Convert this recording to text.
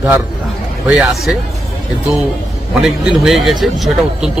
উদ্ধার হয়ে আসে, কিন্তু অনেকদিন হয়ে গেছে। বিষয়টা অত্যন্ত।